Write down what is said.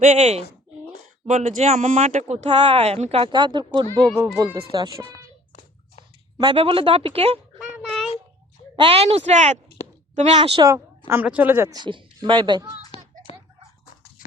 বলে যে আমার মাটা কোথায়, আমি কাকে আদর করবো, বাবা বলতেছে আসো। বাই বাই বলে দাও আপিকে। এই নুসরাত তুমি আসো, আমরা চলে যাচ্ছি, বাই বাই।